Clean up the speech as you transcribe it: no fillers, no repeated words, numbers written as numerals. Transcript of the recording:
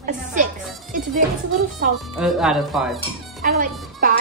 A 6. It's a little salty. Out of 5. Out of like 5.